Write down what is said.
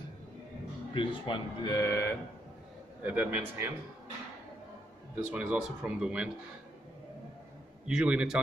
Previous one, A Dead Man's Hand. This one is also from The Wind. Usually in Italian